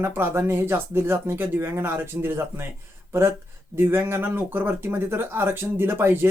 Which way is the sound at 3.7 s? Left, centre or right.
Right.